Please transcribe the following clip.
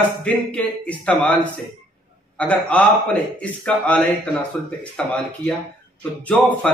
10 दिन के इस्तेमाल से अगर आपने इसका आला तनासुल पे इस्तेमाल किया तो जो।